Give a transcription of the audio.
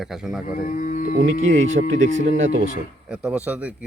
দেখাশোনা করে। তো উনি কি এই হিসাবটি দেখছিলেন না এত বছর? এত বছর।